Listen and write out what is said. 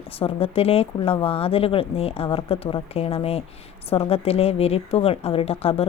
സ്വർഗത്തിലേക്കുള്ള വാതിലുകൾ നീ അവർക്ക് തുറക്കണമേ. സ്വർഗത്തിലെ വിരിപ്പുകൾ അവരുടെ ഖബർ.